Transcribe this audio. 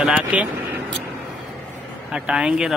चला के हटाएंगे।